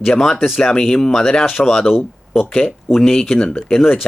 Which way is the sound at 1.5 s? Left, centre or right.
Centre.